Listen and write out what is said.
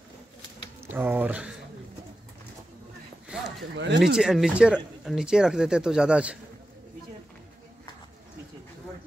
और नीचे नीचे नीचे रख देते तो ज़्यादा अच्छा।